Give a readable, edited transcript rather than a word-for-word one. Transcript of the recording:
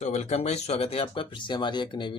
तो welcome guys, स्वागत है आपका फिर से हमारी एक नई।